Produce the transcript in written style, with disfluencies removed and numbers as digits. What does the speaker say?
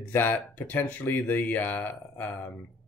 That potentially the